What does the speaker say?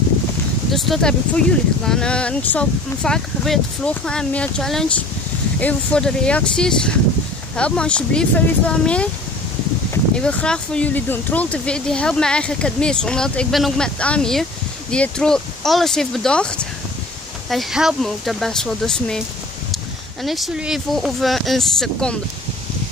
Dus dat heb ik voor jullie gedaan. En ik zal vaker proberen te vloggen en meer challenge. Even voor de reacties. Help me alsjeblieft even mee. Ik wil graag voor jullie doen. Troll TV die helpt me eigenlijk het meest. Omdat ik ben ook met Amir. Die het troll alles heeft bedacht. Hij helpt me ook daar best wel dus mee. En ik zie jullie even over een seconde.